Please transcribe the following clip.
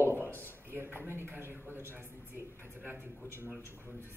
All of us. Jer kad meni kaže hodočasnici, kad se vratim kući molit ću krunicu.